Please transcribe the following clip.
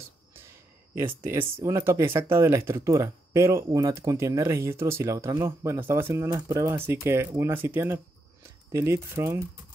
Es una copia exacta de la estructura, pero una contiene registros y la otra no. Bueno, estaba haciendo unas pruebas, así que una sí tiene. Delete from.